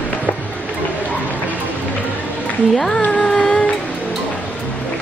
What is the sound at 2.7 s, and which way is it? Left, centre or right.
Speech, centre.